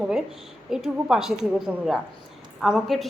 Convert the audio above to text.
হবে, এইটুকু পাশে থেকো তোমরা, আমাকে একটু।